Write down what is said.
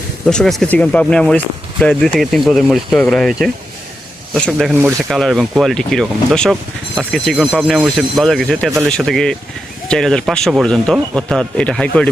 দর্শক, আজকে চিকন পাবনিয়া মরিচ প্রায় 2 থেকে 3 পদের মরিচ ক্রয় করা হয়েছে। দর্শক দেখেন মরিচের কালার এবং কোয়ালিটি কীরকম। দর্শক, আজকে চিকন পাবনিয়া মরিচের বাজার গেছে 4300 থেকে 4500 পর্যন্ত, অর্থাৎ এটা হাই কোয়ালিটি।